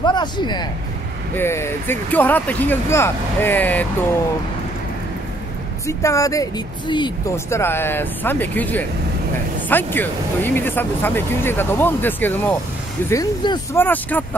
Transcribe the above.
晴らしいね。今日払った金額が、ツイッターでリツイートしたら、390円。サンキューという意味で390円だと思うんですけれども、全然素晴らしかった。